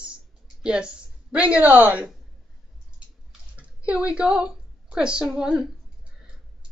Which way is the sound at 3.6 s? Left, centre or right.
Centre.